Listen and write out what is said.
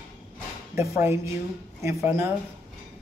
The frame you in front of.